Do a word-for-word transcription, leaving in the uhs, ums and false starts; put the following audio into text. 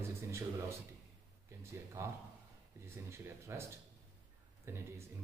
Its initial velocity. You can see a car which is initially at rest, then it is in.